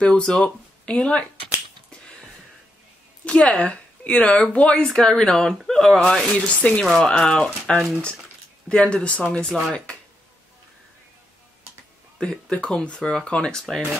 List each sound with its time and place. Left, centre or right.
0.0 s speech: centre
3.3 s speech: left
4.8 s speech: centre
6.4 s speech: left
6.8 s speech: centre
12.2 s speech: centre